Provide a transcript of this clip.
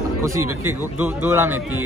Così, perché dove la metti?